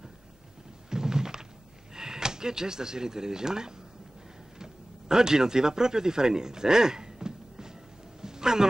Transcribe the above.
Che c'è stasera in televisione? Oggi non ti va proprio di fare niente, eh? Ma non